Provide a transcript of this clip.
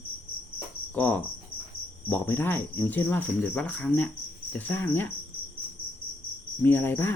ก็ บอกไม่ได้ อย่างเช่นว่าสมเด็จวัดระฆังเนี่ยจะสร้างเนี่ย มีอะไรบ้าง